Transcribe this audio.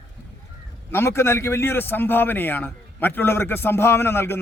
നമുക്ക് നൽകിയ വലിയൊരു സംഭാവനയാണ്. മറ്റുള്ളവർക്ക് സംഭാവന നൽകുന്ന.